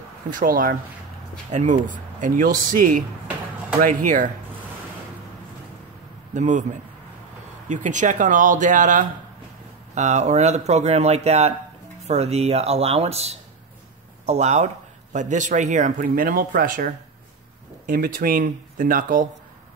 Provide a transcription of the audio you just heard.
Control arm and move. And you'll see right here the movement. You can check on AllData or another program like that for the allowance allowed. But this right here, I'm putting minimal pressure in between the knuckle.